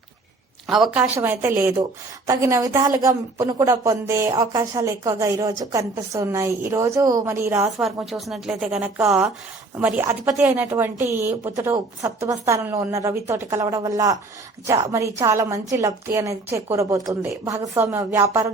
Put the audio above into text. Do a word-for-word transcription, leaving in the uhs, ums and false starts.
అవకాశం అయితే లేదు. తగిన విధాలుగా మెప్పును కూడా పొందే అవకాశాలు ఎక్కువగా ఈరోజు కనిపిస్తున్నాయి. ఈరోజు మరి ఈ రాశి వారికి చూసినట్లయితే గనక మరి అధిపతి అయినటువంటి బుధుడు సప్తమ స్థానంలో ఉన్న రవితోటి కలవడం వల్ల మరి చాలా మంచి లబ్ధి అనేది చేకూరబోతుంది. భాగస్వామ్య వ్యాపారం.